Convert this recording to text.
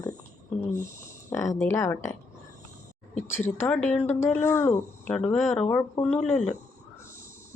എന്തെങ്കിലും ആവട്ടെ. ഇച്ചിരി തടിയുണ്ടെന്നല്ലേ ഉള്ളൂ, അല്ലാണ്ട് വേറെ കുഴപ്പമൊന്നുമില്ലല്ലോ.